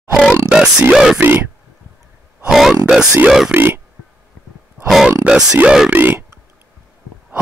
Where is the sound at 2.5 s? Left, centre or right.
Centre.